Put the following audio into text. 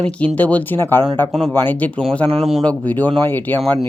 আমি কিনতে বলছি না, কারণ এটা কোনো বাণিজ্যিক প্রমোশনালমূলক ভিডিও নয়, এটি আমার।